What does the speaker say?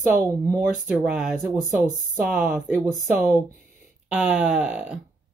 So moisturized. It was so soft. It was so